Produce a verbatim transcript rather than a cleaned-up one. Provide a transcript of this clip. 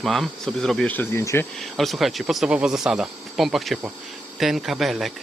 Mam, sobie zrobię jeszcze zdjęcie, ale słuchajcie, podstawowa zasada w pompach ciepła. Ten kabelek.